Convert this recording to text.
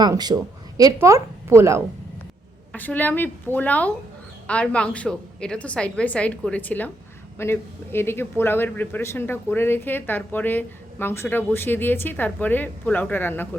মাংস, এরপর পোলাও। আসলে আমি পোলাও আর মাংস এটা তো side by side করেছিলাম, মানে এদিকে পোলাওয়ের প্রিপারেশনটা করে রেখে তারপরে মাংসটা বসিয়ে দিয়েছি, তারপরে পোলাওটা রান্না।